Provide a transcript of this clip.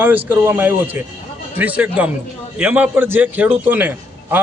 સમાવેશ કરવામાં આવ્યો છે 30 ગામનો. એમાં પણ જે ખેડૂતોને આ